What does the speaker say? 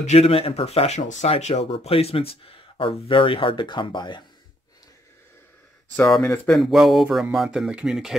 Legitimate and professional sideshow replacements are very hard to come by. So, I mean, it's been well over a month and the communication.